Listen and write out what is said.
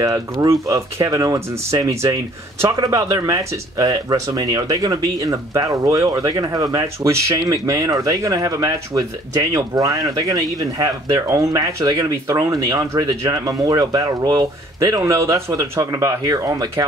group of Kevin Owens and Sami Zayn talking about their matches at WrestleMania. Are they going to be in the Battle Royal? Are they going to have a match with Shane McMahon? Are they going to have a match with Daniel Bryan? Are they going to even have their own match? Are they going to be thrown in the Andre the Giant Memorial Battle Royal? They don't know. That's what they're talking about here on the couch.